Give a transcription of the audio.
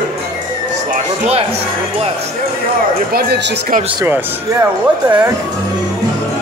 We're blessed. We're blessed. Here we are. The abundance just comes to us. Yeah, what the heck?